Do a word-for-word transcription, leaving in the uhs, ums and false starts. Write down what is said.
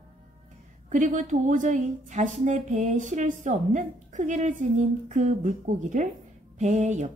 그리고 도저히 자신의 배에 실을 수 없는 크기를 지닌 그 물고기를 배의 옆.